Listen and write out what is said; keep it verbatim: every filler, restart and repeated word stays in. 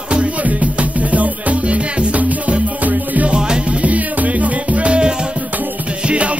She don't.